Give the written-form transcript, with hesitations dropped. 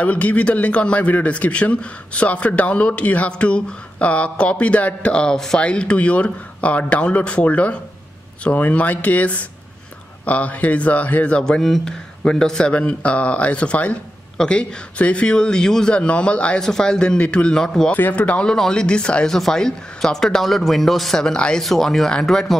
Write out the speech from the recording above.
I will give you the link on my video description. So after download, you have to copy that file to your download folder. So in my case, here's a Windows 7 ISO file. Okay, so if you will use a normal ISO file, then it will not work. So you have to download only this ISO file. So after download Windows 7 ISO on your Android